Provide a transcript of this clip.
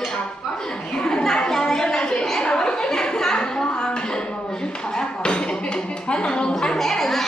Có sức khỏe. 8 giờ là em là sức khỏe rồi. Có ăn rồi sức khỏe còn. Phải thằng luôn khỏe là già.